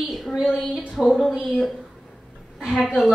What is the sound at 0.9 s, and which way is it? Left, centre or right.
Speech, centre.